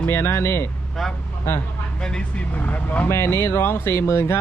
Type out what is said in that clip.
เมียหน้านี่ ครับ อ่ะ แม่นี้40,000ครับร้อง แม่นี้ร้อง40,000ครับ